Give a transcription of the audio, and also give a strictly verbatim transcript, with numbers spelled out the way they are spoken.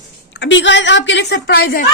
अभी गाइस आपके लिए सरप्राइज है।